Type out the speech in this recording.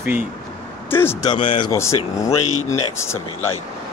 Feet. This dumbass gonna sit right next to me. Like,